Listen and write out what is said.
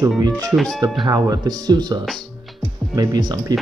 We choose the power that suits us. Maybe some people.